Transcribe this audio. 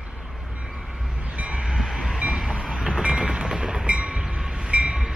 (no speech)